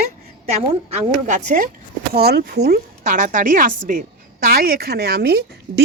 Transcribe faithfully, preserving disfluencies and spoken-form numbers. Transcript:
তেমন আঙুর গাছে ফল ফুল তাড়াতাড়ি আসবে। তাই এখানে আমি।